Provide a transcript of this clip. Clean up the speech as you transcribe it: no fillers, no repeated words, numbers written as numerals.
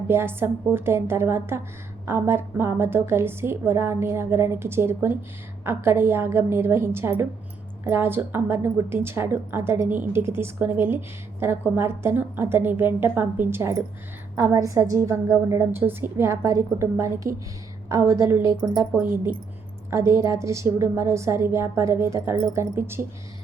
అభ్యాసం పూర్తయిన తర్వాత అమర్ మామతో కలిసి వరాన్ని నగరానికి చేరుకొని అక్కడ యాగం నిర్వహించాడు. రాజు అమర్ను గుర్తించాడు. అతడిని ఇంటికి తీసుకుని వెళ్ళి తన కుమార్తెను అతని వెంట పంపించాడు. అమర్ సజీవంగా ఉండడం చూసి వ్యాపారి కుటుంబానికి అవధులు లేకుండా పోయింది. అదే రాత్రి శివుడు మరోసారి వ్యాపారవేత్త కలలో కనిపించి.